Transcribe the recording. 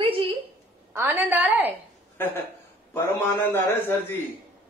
जी, आनंद आ रहा है? परम आनंद आ रहा है सर जी।